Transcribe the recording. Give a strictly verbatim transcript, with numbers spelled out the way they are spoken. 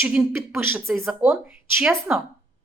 Що він підпише цей закон, чесно.